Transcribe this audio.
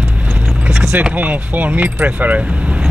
Qu'est-ce que c'est ton fourmi préféré?